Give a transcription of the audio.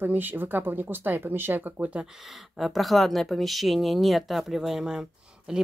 выкапывание куста и помещаю в какое-то прохладное помещение, неотапливаемое.